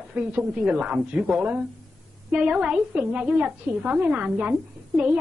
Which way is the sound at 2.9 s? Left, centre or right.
Right.